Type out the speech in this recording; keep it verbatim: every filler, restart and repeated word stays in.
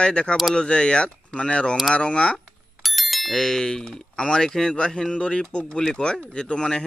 দেখা পালোঁ যে ইয়াত মানে ৰঙা ৰঙা এই আমাৰ এইখিনিত বা সেন্দুৰী পোক বুলি কয়, যিটো মানে।